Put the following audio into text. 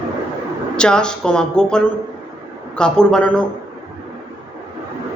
চাষ, গোপালন, কাপড় বানানো।